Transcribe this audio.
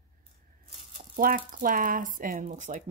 Black glass and looks like